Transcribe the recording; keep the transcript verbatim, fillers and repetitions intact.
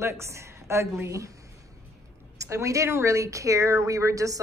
Looks ugly. And we didn't really care. We were just